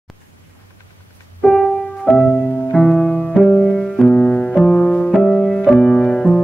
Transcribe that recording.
(no speech)